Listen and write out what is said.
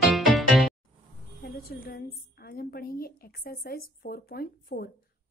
Hello children's, आज हम पढ़ेंगे एक्सरसाइज 4.4।